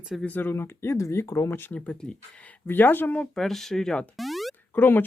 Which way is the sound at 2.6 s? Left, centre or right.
Left.